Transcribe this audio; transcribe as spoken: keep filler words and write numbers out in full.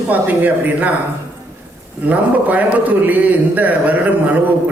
பார்த்தீங்க அப்படின்னா நம்ம கோயம்புத்தூர்லேயே இந்த வருடம் அனுபவ.